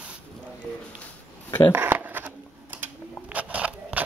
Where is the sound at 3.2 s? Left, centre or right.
Right.